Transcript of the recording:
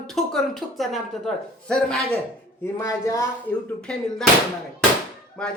ठोकरून ठुकचा ना आमच्या तोंड सर माग. हे माझ्या युट्यूब फॅमिली दाखवणार आहे. माझ्या.